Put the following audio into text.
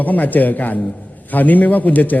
เข้ามาเจอกัน คราวนี้ไม่ว่าคุณจะเจอ